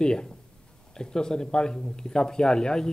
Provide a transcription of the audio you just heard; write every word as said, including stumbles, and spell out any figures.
Εκτός αν υπάρχουν και κάποιοι άλλοι Άγιοι.